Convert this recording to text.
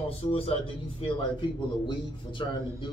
On suicide, do you feel like people are weak for trying to do